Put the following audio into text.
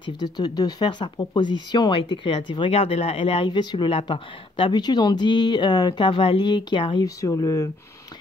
De faire sa proposition a été créative. Regarde, elle est arrivée sur le lapin. D'habitude, on dit cavalier qui arrive sur le.